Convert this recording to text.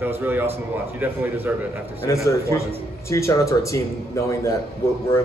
That was really awesome to watch. You definitely deserve it after seeing that And it's a huge, performance. huge shout out to our team, knowing that we're